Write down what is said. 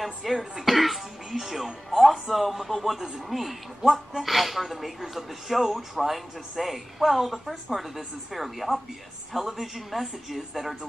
I'm Scared is a kids' TV show. Awesome, but what does it mean? What the heck are the makers of the show trying to say? Well, the first part of this is fairly obvious. Television messages that are